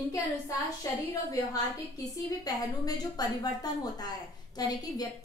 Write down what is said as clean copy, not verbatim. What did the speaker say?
इनके अनुसार शरीर और व्यवहार के किसी भी पहलू में जो परिवर्तन होता है, यानी कि व्यक्ति।